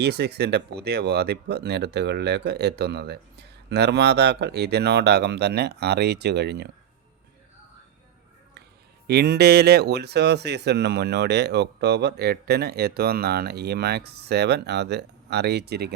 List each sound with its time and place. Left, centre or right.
0.0 s speech: right
9.0 s speech: right